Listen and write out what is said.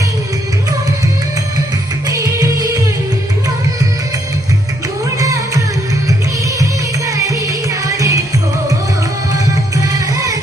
മിഴിയെങ്ങും ഗുണമംഗീകരിയാതെ.